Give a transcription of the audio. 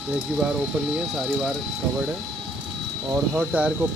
एक भी wire open नहीं है, सारी वायर कवर्ड है। और हर टायर को।